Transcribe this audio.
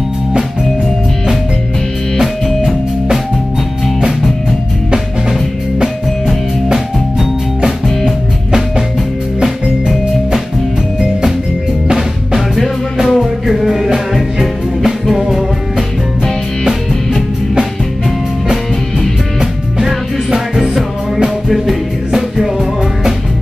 I never know a girl like you before. Now just like a song of the days of yore.